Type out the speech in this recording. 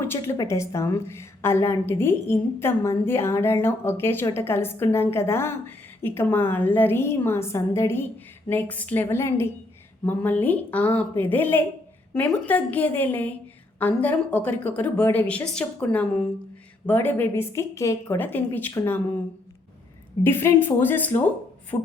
ముచ్చట్లు పెట్టేస్తాం. అలాంటిది ఇంతమంది ఆడాళ్ళం ఒకే చోట కలుసుకున్నాం కదా! ఇక మా అల్లరి, మా సందడి నెక్స్ట్ లెవెల్ అండి. మమ్మల్ని ఆపేదేలే, మేము తగ్గేదేలే. అందరం ఒకరికొకరు బర్త్డే విషెస్ చెప్పుకున్నాము. బర్త్డే బేబీస్కి కేక్ కూడా తినిపించుకున్నాము. డిఫరెంట్ ఫోజెస్లో.